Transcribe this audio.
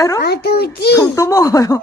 아버지. 그럼 또 먹어요.